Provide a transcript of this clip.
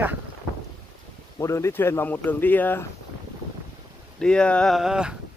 Một đường đi thuyền và một đường đi.